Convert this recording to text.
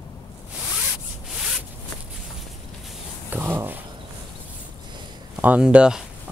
God. And